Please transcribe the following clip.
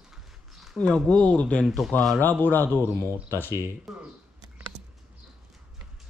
いや、ゴールデンとかラブラドールもおったし。